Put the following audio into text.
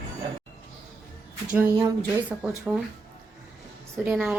જો અહીંયા જોઈ શકો છો સૂર્યનારાયણ.